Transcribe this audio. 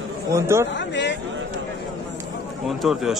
14? 14 yosh.